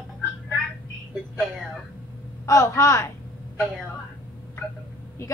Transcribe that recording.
It's L. Oh, hi. L. You